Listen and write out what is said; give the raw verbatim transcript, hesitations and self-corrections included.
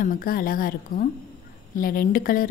நமக்கு அழகாக இருக்கும். இல்லை ரெண்டு கலர்.